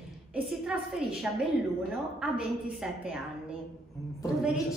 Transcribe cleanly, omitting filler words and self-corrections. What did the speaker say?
E si trasferisce a Belluno a 27 anni, dove